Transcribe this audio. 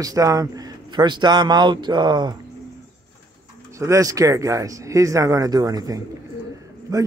First time out. So they're scared, guys. He's not going to do anything. But